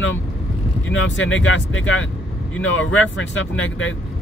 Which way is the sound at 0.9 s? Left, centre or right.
Left.